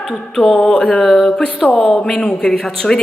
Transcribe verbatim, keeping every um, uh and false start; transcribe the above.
Tutto eh, questo menu che vi faccio vedere.